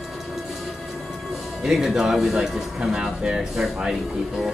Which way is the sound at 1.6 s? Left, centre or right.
Centre.